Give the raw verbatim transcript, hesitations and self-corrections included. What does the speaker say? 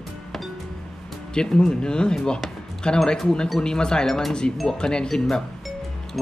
เจ็ดหมื่นเนอะเห็นบ่คันเอาได้คู่นั้นคู่นี้มาใส่แล้วมันสิบวกคะแนนขึ้นแบบ